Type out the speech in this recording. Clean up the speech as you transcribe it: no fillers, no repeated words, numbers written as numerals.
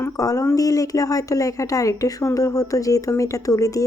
কলম দিয়ে লিখলে হয়তো লেখাটা আরেকটু সুন্দর হতো, যেহেতু আমি এটা তুলে দিয়ে।